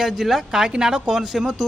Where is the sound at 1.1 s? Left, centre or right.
Centre.